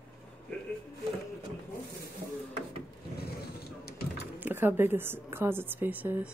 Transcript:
Look how big this closet space is.